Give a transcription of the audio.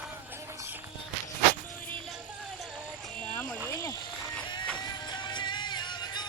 આમ જ હોય ને.